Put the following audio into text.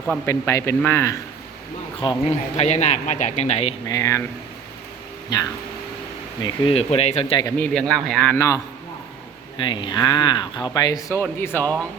ความเป็นไปเป็นมา ของพญานาคมาจากจังไหนแมน อ้าว นี่คือผู้ใดสนใจก็มีเรื่องเล่าให้อ่านเนาะ ให้อ้าวเข้าไปโซนที่สอง